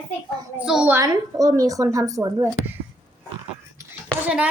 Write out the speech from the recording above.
สวน โอ้ มีคนทำสวนด้วย เพราะฉะนั้น